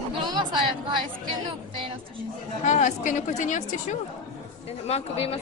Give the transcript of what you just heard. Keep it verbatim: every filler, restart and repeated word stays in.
ما صارت هاي skin و cutaneous tissue. ها، skin و cutaneous tissue. ماكو بي.